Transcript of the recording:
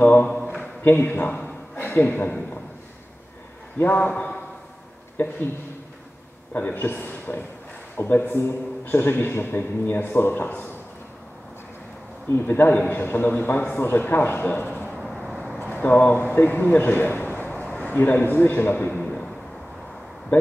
To piękna, piękna gmina. Ja, jak i prawie wszyscy tutaj obecni, przeżyliśmy w tej gminie sporo czasu. I wydaje mi się, Szanowni Państwo, że każdy, kto w tej gminie żyje i realizuje się na tej gminie,